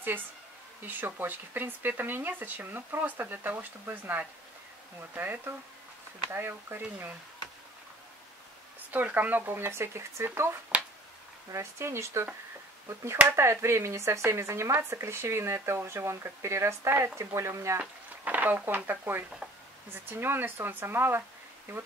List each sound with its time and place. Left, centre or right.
0.8 s speech: right
8.9 s speech: right
10.7 s finger snapping: right
11.5 s speech: right
17.7 s speech: right